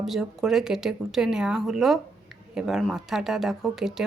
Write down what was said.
জোপ করে কেটে কুটে নেওয়া হলো। এবার মাথাটা দেখো কেটে।